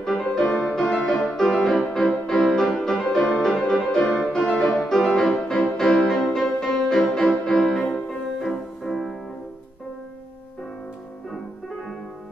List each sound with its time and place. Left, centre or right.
0.0 s music: centre
4.3 s music: left